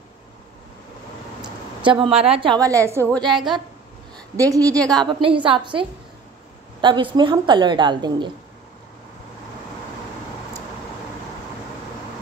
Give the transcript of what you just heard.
जब हमारा चावल ऐसे हो जाएगा, देख लीजिएगा आप अपने हिसाब से, तब इसमें हम कलर डाल देंगे।